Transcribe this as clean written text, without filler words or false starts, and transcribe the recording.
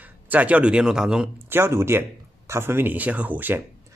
在交流电路当中，交流电它分为零线和火线。